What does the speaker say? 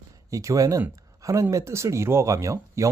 이 교회는 하나님의 뜻을 이루어가며